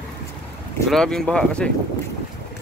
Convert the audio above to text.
Grabing baha kasi.